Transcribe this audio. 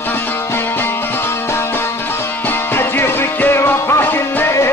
Hecî xwe kê wefa kir lê.